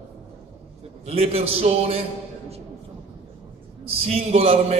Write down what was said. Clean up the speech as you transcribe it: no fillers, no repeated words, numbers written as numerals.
Le persone singolarmente.